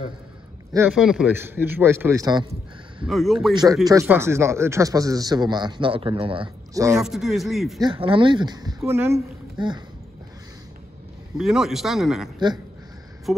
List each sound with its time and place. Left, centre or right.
0.7 s speech: centre
3.1 s speech: centre
3.8 s speech: centre
7.8 s speech: centre
11.3 s speech: centre